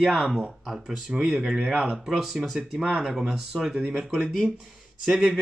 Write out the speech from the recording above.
Vediamo al prossimo video che arriverà la prossima settimana, come al solito di mercoledì. Se vi è